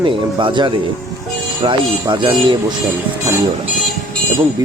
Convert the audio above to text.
বাজারে প্রায়ই বাজার নিয়ে বসেন স্থানীয়রা এবং।